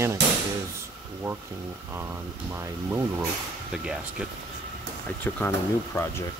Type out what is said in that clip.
Is working on my moonroof, the gasket. I took on a new project.